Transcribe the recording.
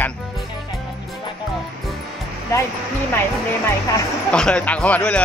กัน ได้ที่ใหม่ทำเลใหม่ค่ะ ก็เลยตามเข้ามาด้วยเลย